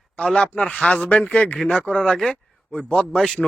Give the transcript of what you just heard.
তাহলে আপনার হাজব্যান্ডকে ঘৃণা করার আগে ওই বদমাইশ।